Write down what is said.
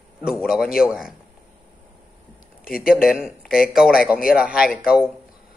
Đủ là bao nhiêu cả. Thì tiếp đến cái câu này có nghĩa là hai cái câu.